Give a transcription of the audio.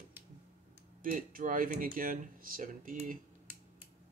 Bit driving again, 7B.